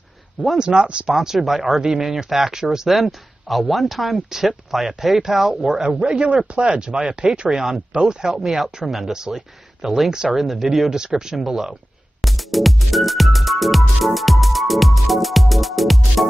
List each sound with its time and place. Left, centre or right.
0.6 s speech: right
1.4 s speech: centre
2.9 s speech: centre
5.8 s speech: centre
7.2 s speech: centre
12.2 s music: centre